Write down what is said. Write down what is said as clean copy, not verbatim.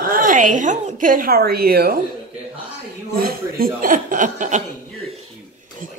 Hi, how good, how are you? Okay. Hi, you are pretty dog. Hi, you're cute.